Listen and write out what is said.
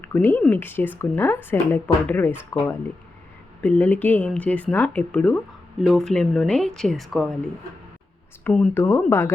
Mix చేసుకున్న Cerelac powder వేసుకోవాలి. పిల్లలకి ఏం చేసినా ఎప్పుడు లో ఫ్లేమ్లోనే చేసుకోవాలి. స్పూన్తో బాగా.